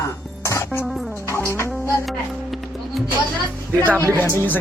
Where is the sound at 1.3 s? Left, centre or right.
Left.